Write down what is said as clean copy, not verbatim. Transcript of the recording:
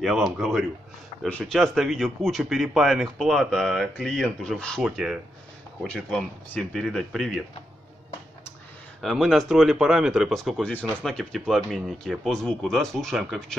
Я вам говорю. Потому что часто видел кучу перепаянных плат, а клиент уже в шоке. Хочет вам всем передать привет. Мы настроили параметры, поскольку здесь у нас накипь в теплообменнике. По звуку, да, слушаем, как в